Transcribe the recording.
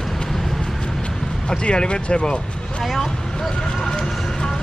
阿姐啊，你欲切无？哎呦。